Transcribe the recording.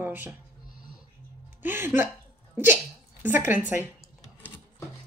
Boże. No, gdzie? Zakręcaj.